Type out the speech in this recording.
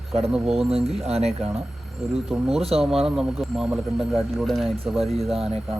കടന്നു പോകുന്നതെങ്കിൽ ആനയെ കാണാം. ഒരു 90% നമുക്ക് മാമലക്കണ്ടം കാട്ടിലൂടെ നൈറ്റ് സഫാരി ചെയ്ത ആനയെ കാണാം.